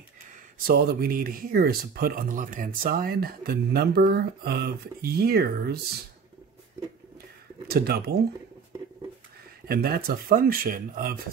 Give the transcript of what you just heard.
So all that we need here is to put on the left-hand side the number of years to double, and that's a function of